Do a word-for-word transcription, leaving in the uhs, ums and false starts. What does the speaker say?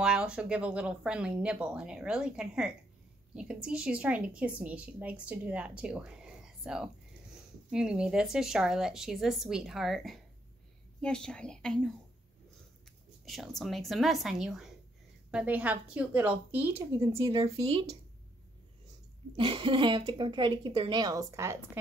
While she'll give a little friendly nibble, and it really can hurt. You can see she's trying to kiss me. She likes to do that too. So anyway, this is Charlotte. She's a sweetheart. Yes, Charlotte, I know. She also makes a mess on you. But they have cute little feet, if you can see their feet. And I have to go try to keep their nails cut. It's kind